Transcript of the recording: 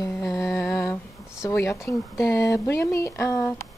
Så jag tänkte börja med att